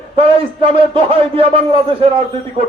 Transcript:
তারা ইসলামের দোহাই দিয়া বাংলাদেশের রাজনীতি করছে।